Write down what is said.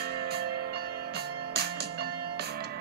(no speech)